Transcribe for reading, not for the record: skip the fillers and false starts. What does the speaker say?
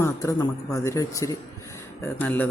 മാത്രം നമുക്ക് മധുരം ഇച്ചിരി നല്ലത്.